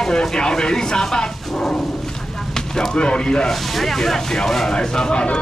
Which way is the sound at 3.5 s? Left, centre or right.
Centre.